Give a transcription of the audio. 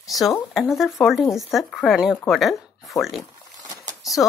So another folding is the craniocaudal folding. So